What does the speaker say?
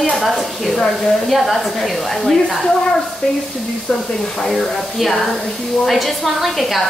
Yeah, that's cute. Is that good? Yeah, that's cute. I like that. You still have space to do something higher up here if you want. I just want like a gap.